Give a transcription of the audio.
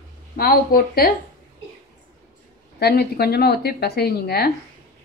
மாவு போட்டு தண்ணி ஊற்றி கொஞ்சமாக ஊற்றி பிசைஞ்சுங்க.